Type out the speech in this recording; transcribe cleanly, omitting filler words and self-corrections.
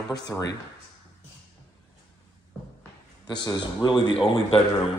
Number 3. This is really the only bedroom.